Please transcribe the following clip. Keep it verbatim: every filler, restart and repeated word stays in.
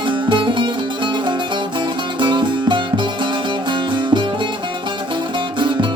(no speech)